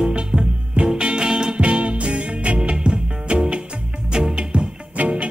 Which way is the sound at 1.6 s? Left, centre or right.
Right.